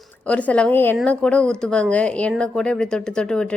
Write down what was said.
ஒரு சிலவங்க எண்ணெய் கூட ஊற்றுவாங்க. எண்ணெய் கூட இப்படி தொட்டு தொட்டு விட்டு.